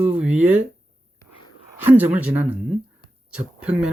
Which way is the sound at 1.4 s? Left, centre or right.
Left.